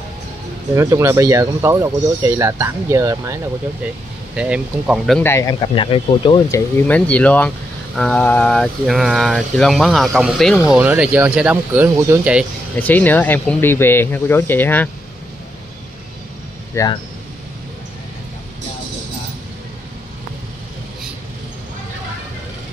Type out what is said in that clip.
Thì nói chung là bây giờ cũng tối rồi cô chú chị, là 8 giờ mấy là cô chú chị. Thì em cũng còn đứng đây em cập nhật cho cô chú anh chị yêu mến chị Loan. Chị Loan bán hàng còn một tiếng đồng hồ nữa thì chị Loan sẽ đóng cửa cô chú anh chị. Thì xí nữa em cũng đi về nha cô chú anh chị ha. Dạ.